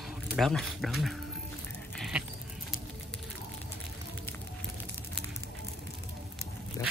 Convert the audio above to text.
Đốm nè, đốm nè.